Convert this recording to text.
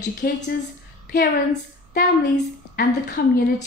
Educators, parents, families, and the community.